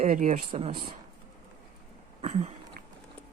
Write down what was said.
Örüyorsunuz.